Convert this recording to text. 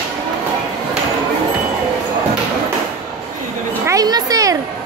Time na, sir.